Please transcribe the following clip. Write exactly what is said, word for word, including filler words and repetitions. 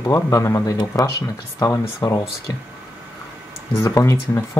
Циферблат данной модели украшены кристаллами Сваровски. Из дополнительных